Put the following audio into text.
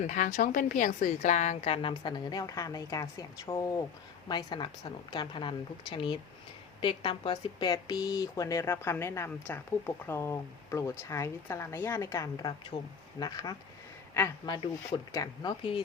ทางช่องเป็นเพียงสื่อกลางการนำเสนอแนวทางในการเสี่ยงโชค ไม่สนับสนุนการพนันทุกชนิด เด็กต่ำกว่า 18 ปี ควรได้รับคำแนะนำจากผู้ปกครอง โปรดใช้วิจารณญาณในการรับชมนะคะ อ่ะ มาดูผลกันเนาะพี่